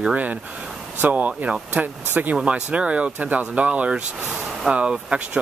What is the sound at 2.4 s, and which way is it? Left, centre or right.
Speech, centre.